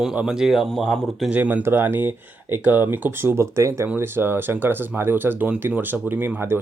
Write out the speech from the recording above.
म्हणजे महामृत्युंजय मंत्र आणि एक मी खूप शिवभक्त आहे, त्यामुळे शंकराचाच महादेवाचाच 2-3 वर्षापूर्वी मी महादेव.